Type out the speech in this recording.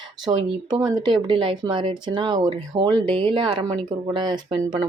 So இப்போ வந்துட்டு எப்படி லைஃப் மாறிடுச்சுன்னா, ஒரு ஹோல் டேயில் அரை மணிக்கூர் கூட ஸ்பெண்ட் பண்ண.